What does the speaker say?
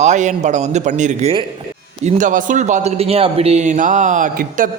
ராயன் படம் வந்து பண்ணியிருக்கு. இந்த வசூல் பார்த்துக்கிட்டீங்க அப்படின்னா.